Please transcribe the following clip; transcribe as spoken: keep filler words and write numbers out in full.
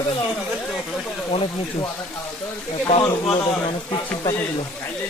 অনেক নিচু পাথরগুলো দেখেন, অনেক পিচ্ছিল পাথরগুলো।